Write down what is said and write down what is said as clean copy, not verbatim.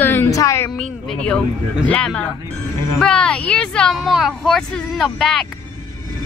The entire meme video. Llama. Bruh, here's some more horses in the back.